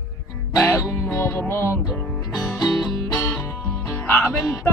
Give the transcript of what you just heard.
Per un nuovo mondo. A 20